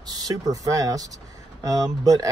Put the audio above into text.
Super fast, but